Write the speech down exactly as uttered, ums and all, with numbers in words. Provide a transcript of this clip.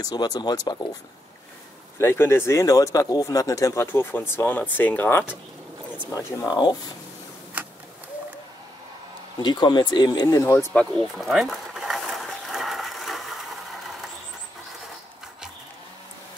Jetzt rüber zum Holzbackofen. Vielleicht könnt ihr sehen, der Holzbackofen hat eine Temperatur von zweihundertzehn Grad. Jetzt mache ich hier mal auf. Und die kommen jetzt eben in den Holzbackofen rein.